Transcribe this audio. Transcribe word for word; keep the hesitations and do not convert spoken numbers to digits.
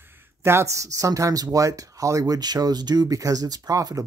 That's sometimes what Hollywood shows do because it's profitable.